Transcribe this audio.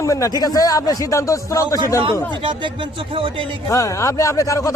শুনবেন না, ঠিক আছে? আপনার সিদ্ধান্ত চূড়ান্ত সিদ্ধান্ত। যেটা দেখবেন চোখে ওইটাই লিখে। হ্যাঁ, আপনি কারো কথা।